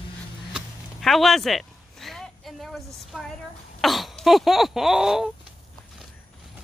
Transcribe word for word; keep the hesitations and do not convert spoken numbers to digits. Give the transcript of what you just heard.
How was it? Wet, and there was a spider. Oh.